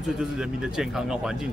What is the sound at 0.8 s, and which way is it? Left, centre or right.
Speech, centre.